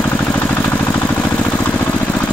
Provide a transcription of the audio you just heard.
(no speech)